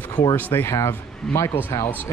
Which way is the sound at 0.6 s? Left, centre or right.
Left.